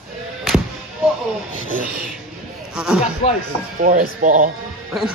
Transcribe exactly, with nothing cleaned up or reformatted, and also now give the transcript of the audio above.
Uh-oh. I got twice. It's Forest ball.